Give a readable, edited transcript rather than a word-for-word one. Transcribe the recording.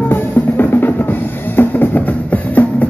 (no speech)